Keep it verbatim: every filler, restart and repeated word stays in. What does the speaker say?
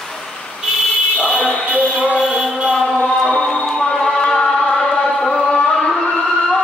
أشهد أن محمدا رسول.